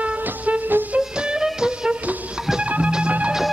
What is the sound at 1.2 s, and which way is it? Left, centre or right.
Music, right.